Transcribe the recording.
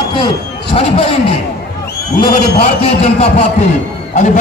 చనిపోయింది. ఇంకొకటి భారతీయ జనతా పార్టీ. అది.